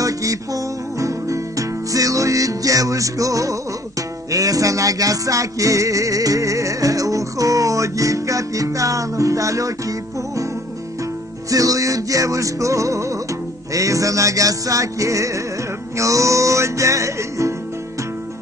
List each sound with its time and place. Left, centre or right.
0.0 s music: right
11.5 s music: right